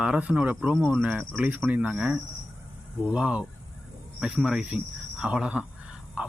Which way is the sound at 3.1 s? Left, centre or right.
Centre.